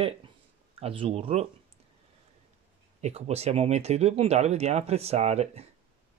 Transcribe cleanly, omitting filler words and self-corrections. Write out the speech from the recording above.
Azzurro. Ecco, possiamo mettere i due puntali, vediamo apprezzare.